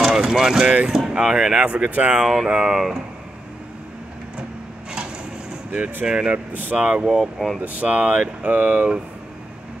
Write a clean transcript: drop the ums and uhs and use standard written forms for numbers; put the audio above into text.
It's Monday out here in Africatown. They're tearing up the sidewalk on the side of